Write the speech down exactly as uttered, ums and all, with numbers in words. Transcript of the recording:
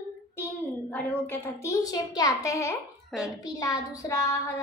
तीन, अरे वो क्या था, तीन शेप के आते हैं। हाँ। एक पीला, दूसरा हरा।